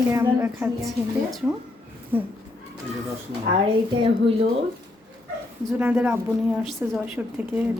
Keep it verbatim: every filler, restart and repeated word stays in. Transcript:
আমরা খাচ্ছি লিচু। আর এইটা হইলো জুনাদের আব্বু নিয়ে আসছে যশোর থেকে।